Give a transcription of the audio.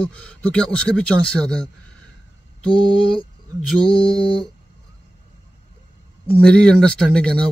तो क्या उसके भी चांस ज़्यादा हैं? तो जो मेरी अंडरस्टैंडिंग है ना।